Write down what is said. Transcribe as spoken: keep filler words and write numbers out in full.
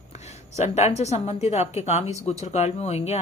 संतान से संबंधित आपके काम इस गोचर काल में होंगे।